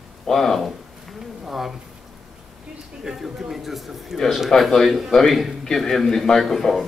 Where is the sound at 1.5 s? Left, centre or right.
Centre.